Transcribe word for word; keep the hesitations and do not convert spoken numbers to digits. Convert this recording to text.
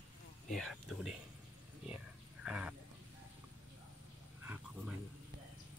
เนี่ยครับดูดิ เนี่ยราก รากของมัน